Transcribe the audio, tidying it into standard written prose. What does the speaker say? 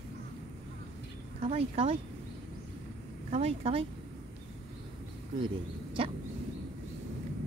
かわいいかわいい。かわいいかわいい。グレちゃん。